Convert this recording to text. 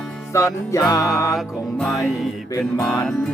สัญญาคงไม่เป็นมัน